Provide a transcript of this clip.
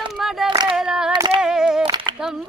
മടവേലാടേ.